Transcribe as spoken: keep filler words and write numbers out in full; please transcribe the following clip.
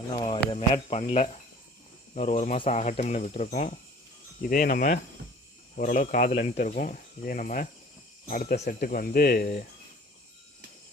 இன்னும் இதை மேட் பண்ணல, இன்னொரு ஒரு மாதம் ஆகட்டும்னு விட்டுருக்கோம். இதே நம்ம ஓரளவு காது லென்த் இருக்கும். இதே நம்ம அடுத்த செட்டுக்கு வந்து.